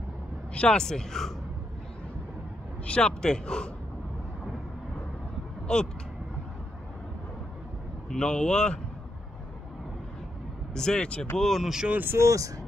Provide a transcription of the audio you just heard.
6, 7, 8, 9, 10. Bun, ușor sus.